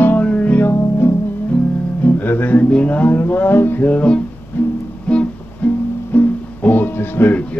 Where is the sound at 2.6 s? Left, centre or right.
Centre.